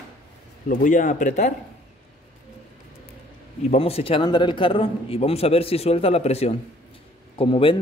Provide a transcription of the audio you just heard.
Lo voy a apretar y vamos a echar a andar el carro y vamos a ver si suelta la presión. Como ven,